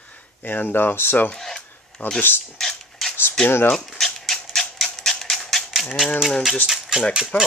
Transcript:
And so I'll just spin it up and then just connect the power.